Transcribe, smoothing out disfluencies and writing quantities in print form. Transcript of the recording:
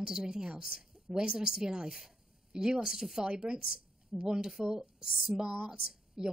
To do anything else? Where's the rest of your life? You are such a vibrant, wonderful, smart young